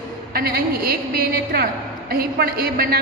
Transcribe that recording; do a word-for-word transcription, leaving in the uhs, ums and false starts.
અને અહીં એક, બે ને ત્રણ, અહીં પણ એ બનાવી.